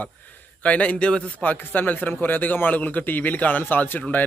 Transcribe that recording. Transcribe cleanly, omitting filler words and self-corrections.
കഴിഞ്ഞ India versus Pakistan മത്സരം കുറേയധികം ആളുകൾക്ക് ടിവിയിൽ കാണാൻ സാധിച്ചിട്ടുണ്ടായിരുന്നു.